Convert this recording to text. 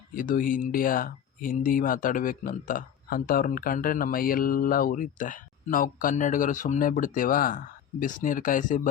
ಇದು ಇಂಡಿಯಾ, ಹಿಂದಿ ಮಾತಾಡ್ಬೇಕಂತ. ಅಂಥವ್ರನ್ನ ಕಂಡ್ರೆ ನಮ್ಮ ಮೈಯೆಲ್ಲ ಉರಿಯುತ್ತೆ. ನಾವು ಕನ್ನಡಿಗರು ಸುಮ್ಮನೆ ಬಿಡ್ತೇವಾ? ಬಿಸಿನೀರು ಕಾಯಿಸಿ.